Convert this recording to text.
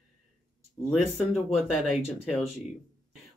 Listen to what that agent tells you.